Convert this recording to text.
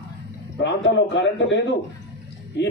ప్రాంతంలో కరెంటు లేదు. ఈ